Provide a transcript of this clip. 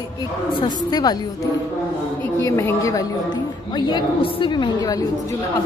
एक सस्ते वाली होती है, एक ये महंगे वाली होती है और ये एक उससे भी महंगे वाली होती है जो मैं अब।